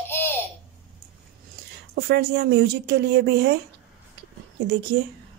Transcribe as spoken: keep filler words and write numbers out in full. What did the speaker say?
और फ्रेंड्स यहाँ म्यूजिक के लिए भी है, ये देखिए।